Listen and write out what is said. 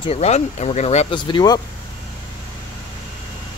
To it run, and we're going to wrap this video up.